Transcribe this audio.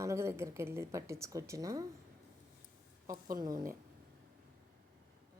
గానుగ దగ్గరికి వెళ్ళి పట్టించుకొచ్చిన పప్పుల నూనె.